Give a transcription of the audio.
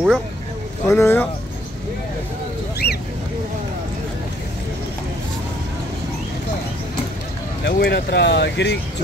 خويا هنايا العوينات راه gris.